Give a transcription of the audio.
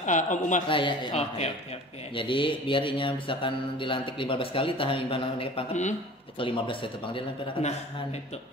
Om Umar. Nah, ya, ya. Oke, oke, oke. Jadi biar inya misalkan dilantik 15 kali, tahan imbah naik pangkat, ke-15 itu pang dilampirakan. Nah, itu.